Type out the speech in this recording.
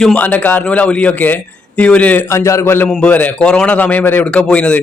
അന്റെ കാരണൂല ഒലിയൊക്കെ ഈ ഒരു 5-6 കൊല്ലം മുമ്പ് വരെ കൊറോണ സമയം വരെ എവിടുക്ക പോയിനത്?